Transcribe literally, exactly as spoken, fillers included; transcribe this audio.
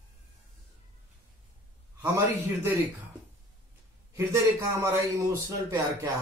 हमारी हृदय रेखा, हृदय रेखा हमारा इमोशनल प्यार क्या।